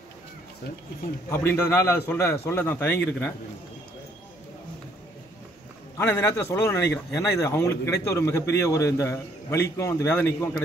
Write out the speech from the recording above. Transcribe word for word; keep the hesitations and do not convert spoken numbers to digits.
அப்படின்றதுனால அது சொல்ல சொல்ல நான் தயங்கியிருக்கிறேன். ஆனால் இந்த நேரத்தில் சொல்லணும்னு நினைக்கிறேன். ஏன்னா இது அவங்களுக்கு கிடைத்த ஒரு மிகப்பெரிய ஒரு இந்த வலிக்கும் அந்த வேதனைக்கும் கிடை.